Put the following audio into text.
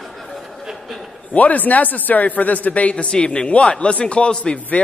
What is necessary for this debate this evening? What? Listen closely.